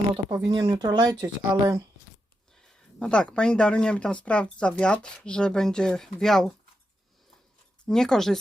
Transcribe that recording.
No to powinien jutro lecieć, ale no tak, pani Darunia mi tam sprawdza wiatr, że będzie wiał niekorzystnie.